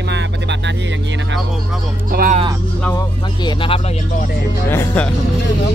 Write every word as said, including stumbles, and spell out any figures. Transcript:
มาปฏิบัติหน้าที่อย่างนี้นะครับ ครับผมครับผม เพราะว่าเราสังเกตนะครับ เราเห็นบ่อแดง